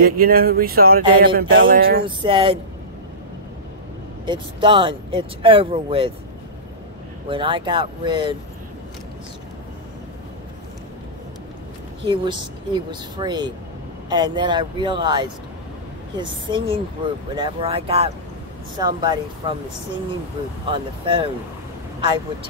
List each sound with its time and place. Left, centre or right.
0.0 s speech: right
2.0 s speech: centre
4.3 s speech: centre
7.2 s speech: centre
12.0 s speech: centre
20.7 s speech: centre